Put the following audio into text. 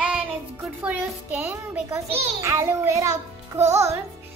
And it's good for your skin because it's aloe vera, of course.